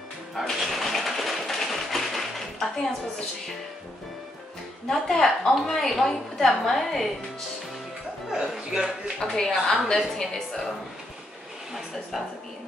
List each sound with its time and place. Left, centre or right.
0.3 s a sound: centre
4.8 s a woman's voice: centre
8.3 s speech: centre
9.3 s a woman's voice: centre